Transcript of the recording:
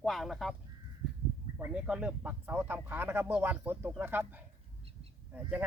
กว้างนะครับ วันนี้ก็เริ่มปักเสาทำขานะครับ เมื่อวานฝนตกนะครับ ยังไง